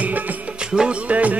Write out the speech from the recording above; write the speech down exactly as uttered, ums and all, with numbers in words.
छूटही।